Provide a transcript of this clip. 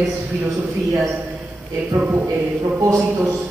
Filosofías, propósitos.